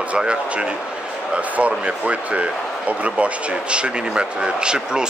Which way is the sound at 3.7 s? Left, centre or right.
Centre.